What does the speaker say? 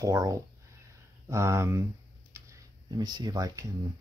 Coral. Let me see if I can